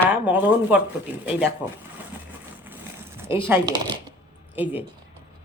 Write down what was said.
মদন কটকটি, এই দেখো এই সাইজে, এই যে।